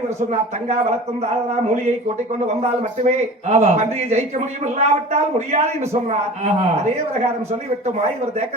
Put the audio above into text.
சொன்னார், தங்கா வளர்த்தும் தாரா மூலிகை கூட்டிக் கொண்டு வந்தால் மட்டுமே பன்றியை ஜெயிக்க முடியும், இல்லாவிட்டால் முடியாது என்று சொன்னார். அதே பிரகாரம் சொல்லிவிட்டு மாயவர்.